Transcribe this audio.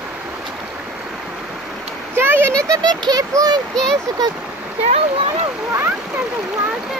Sarah, you need to be careful in this because there are a lot of rocks and the water.